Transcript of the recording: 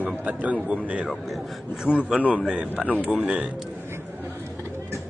N pa tõe n gom ne roke n sũur pa noom ne pa n gom ne.